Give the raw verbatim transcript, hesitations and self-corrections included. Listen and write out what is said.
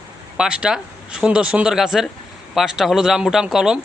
পাঁচটা সুন্দর সুন্দর গাছের পাঁচটা হলুদ রামবুটান কলম।